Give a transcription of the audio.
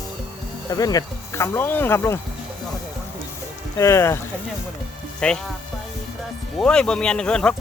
ตะเวนก็คำลงคำลง เออ ใส่ โอ้ยบ่เมียนเกินพัก